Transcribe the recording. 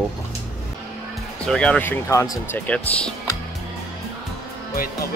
So we got our Shinkansen tickets. Wait,